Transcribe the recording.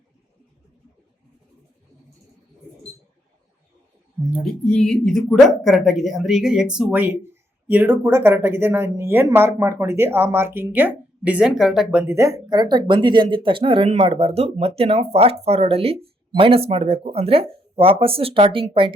ನೋಡಿ, ಇದು ಕೂಡ ಕರೆಕ್ಟ್ ಆಗಿದೆ. ಅಂದರೆ ಈಗ ಎಕ್ಸ್ ವೈ ಎರಡು ಕೂಡ ಕರೆಕ್ಟ್ ಆಗಿದೆ. ನಾನು ಏನು ಮಾರ್ಕ್ ಮಾಡ್ಕೊಂಡಿದ್ದೆ ಆ ಮಾರ್ಕಿಂಗ್ಗೆ ಡಿಸೈನ್ ಕರೆಕ್ಟಾಗಿ ಬಂದಿದೆ. ಕರೆಕ್ಟಾಗಿ ಬಂದಿದೆ ಅಂದಿದ ತಕ್ಷಣ ರನ್ ಮಾಡಬಾರ್ದು. ಮತ್ತೆ ನಾವು ಫಾಸ್ಟ್ ಫಾರ್ವರ್ಡಲ್ಲಿ ಮೈನಸ್ ಮಾಡಬೇಕು. ಅಂದರೆ ವಾಪಸ್ ಸ್ಟಾರ್ಟಿಂಗ್ ಪಾಯಿಂಟ್.